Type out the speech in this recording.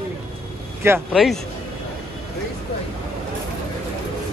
क्या प्राइस?